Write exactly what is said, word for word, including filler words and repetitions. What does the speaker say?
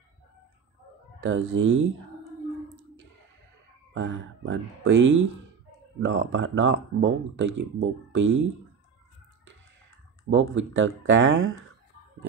ទ័រ Z បាទបានពីរដកប៉ះដកបូកទៅជាបូកពីរបូក vector K។